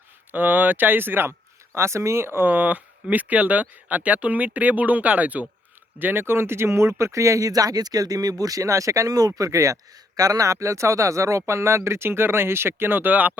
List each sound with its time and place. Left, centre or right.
0.3 s speech: right
2.5 s speech: right
10.2 s speech: right